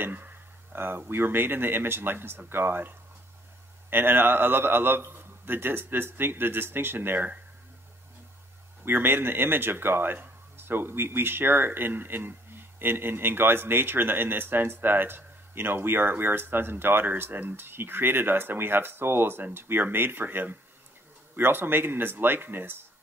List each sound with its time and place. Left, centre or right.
0.0 s speech: right
8.8 s speech: right